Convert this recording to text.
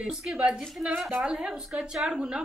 उसके बाद जितना दाल है उसका 4 गुना।